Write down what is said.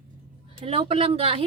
Hello, palangga.